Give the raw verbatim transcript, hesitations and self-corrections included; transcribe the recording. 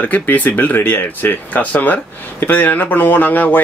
இருக்கு PC build ready ஆயிடுச்சு customer. இப்போ இதை என்ன பண்ணுவோம் நாங்கள்?